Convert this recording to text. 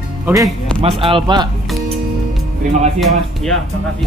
Oke, Mas Alpa. Terima kasih ya, Mas. Iya, makasih.